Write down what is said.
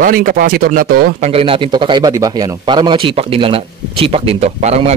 Running capacitor na to, tanggalin natin to, kakaiba, di ba? Yan oh. Parang mga chipak din lang na, chipak din to. Parang mga